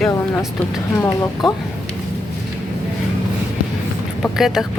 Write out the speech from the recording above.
У нас тут молоко. В пакетах.